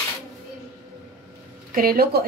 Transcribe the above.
Kreloko.